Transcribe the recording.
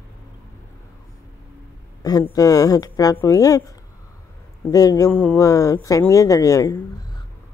هاد البلاطويات داير لهم هما 900 ريال.